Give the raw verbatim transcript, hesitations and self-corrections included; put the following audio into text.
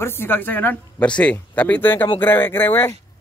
Bersih kaki saya, Nan. Bersih. Tapi itu yang kamu greweh-greweh.